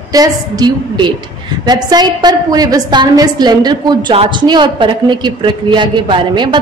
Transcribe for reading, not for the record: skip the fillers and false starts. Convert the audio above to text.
Test due date. Website पर पूरे विस्तार में सिलेंडर को जांचने और परखने की प्रक्रिया के बारे में।